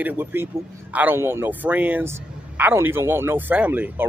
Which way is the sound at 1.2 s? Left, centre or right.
Right.